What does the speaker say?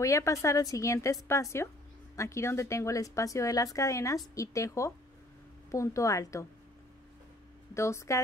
Voy a pasar al siguiente espacio, aquí donde tengo el espacio de las cadenas, y tejo punto alto. 2 cadenas.